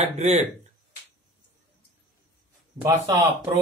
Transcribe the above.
hydrate, वसा,